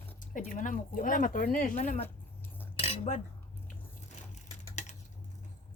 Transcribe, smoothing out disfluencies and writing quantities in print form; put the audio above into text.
Ay, di man na mo Di mo na maturnish. Di man na mat. Lubad.